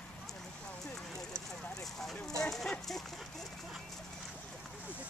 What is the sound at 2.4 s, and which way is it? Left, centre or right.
Clip-clop, centre.